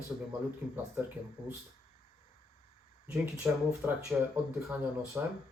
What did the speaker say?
Sobie malutkim plasterkiem ust, dzięki czemu w trakcie oddychania nosem.